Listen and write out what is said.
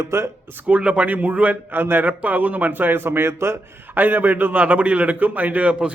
സ്കൂളിന്റെ പണി മുഴുവൻ അത് നിരപ്പാകുമെന്ന് മനസ്സിലായ സമയത്ത് അതിന് വേണ്ടുന്ന നടപടികളെടുക്കും. അതിന്റെ.